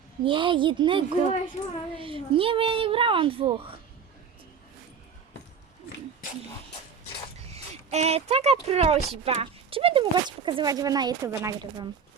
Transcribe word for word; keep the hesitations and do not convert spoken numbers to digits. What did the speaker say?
Nie, jednego. Nie, bo ja nie brałam dwóch. E, taka prośba. Czy będę mogła ci pokazywać, bo na YouTube nagrywam?